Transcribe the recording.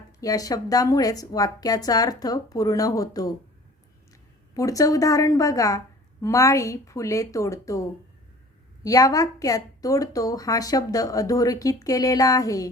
या शब्दामुळेच वाक्याचा अर्थ पूर्ण होतो. पुढचं उदाहरण बघा. माळी फुले तोडतो. या वाक्यात तोडतो हा शब्द अधोरेखित केलेला आहे.